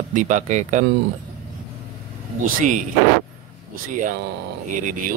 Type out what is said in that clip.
Dipakaikan busi yang iridium.